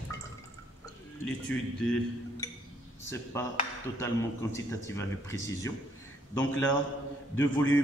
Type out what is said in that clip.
L'étude, c'est pas totalement quantitative avec précision. Donc là, deux volumes.